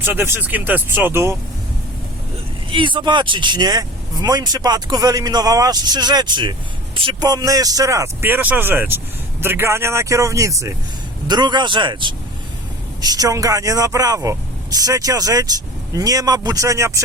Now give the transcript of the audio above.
Przede wszystkim te z przodu. I zobaczyć, nie? W moim przypadku wyeliminowała aż trzy rzeczy. Przypomnę jeszcze raz. Pierwsza rzecz, drgania na kierownicy. Druga rzecz, ściąganie na prawo. Trzecia rzecz, nie ma buczenia przy